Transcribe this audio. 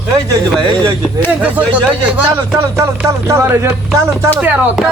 এই যে, এই যে ভাই, এই যে, এই যে, এই যে, এই যে, এই যে, চালু চালু চালু চালু চালু। এবার এই যে চালু চালু। 13।